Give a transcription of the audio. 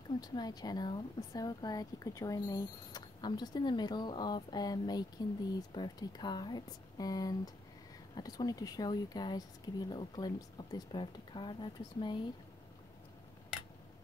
Welcome to my channel. I'm so glad you could join me. I'm just in the middle of making these birthday cards, and I just wanted to show you guys, just give you a little glimpse of this birthday card I've just made.